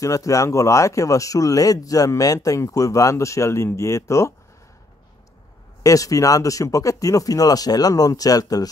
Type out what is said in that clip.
Triangolare che va su leggermente incurvandosi all'indietro e sfinandosi un pochettino fino alla sella, non c'è il